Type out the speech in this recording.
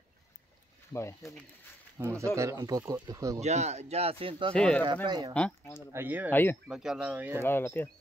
Vaya. Vamos a sacar un poco de fuego. Ya, sí, entonces. Sí. ¿Ah? Allí, ahí. Va aquí al lado, ahí. Al lado de la piedra.